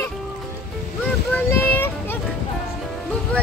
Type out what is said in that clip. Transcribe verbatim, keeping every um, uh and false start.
Ви були як.